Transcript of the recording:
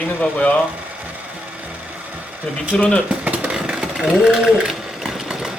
있는 거고요. 그 밑으로는 오!